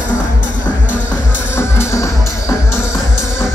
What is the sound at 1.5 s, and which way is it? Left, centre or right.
Music, left.